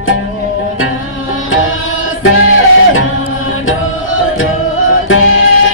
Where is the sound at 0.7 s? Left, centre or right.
Left.